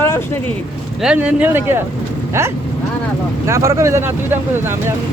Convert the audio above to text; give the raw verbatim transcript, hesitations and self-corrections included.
নাকি? নেল নাকি? হ্যাঁ, না, ফরক হবে না, তুই দাম করে না, আমি।